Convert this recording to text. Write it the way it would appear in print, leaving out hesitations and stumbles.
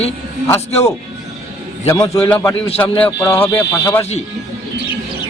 আজকেও যেমন চড়িলাম পার্টির সামনে করা হবে, পাশাপাশি।